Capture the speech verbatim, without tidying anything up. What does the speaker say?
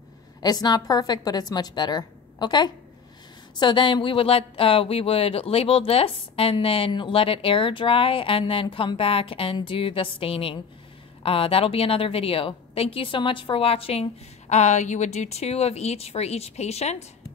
It's not perfect, but it's much better. Okay? So then we would let, uh, we would label this and then let it air dry and then come back and do the staining. Uh, that'll be another video. Thank you so much for watching. Uh, you would do two of each for each patient.